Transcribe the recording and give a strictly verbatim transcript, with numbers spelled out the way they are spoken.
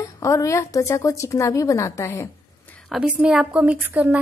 और यह त्वचा को चिकना भी बनाता है। अब इसमें आपको मिक्स करना।